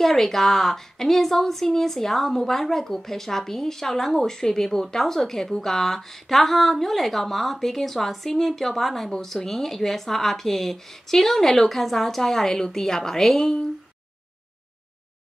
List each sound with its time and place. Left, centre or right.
0.0 s a woman's voice: centre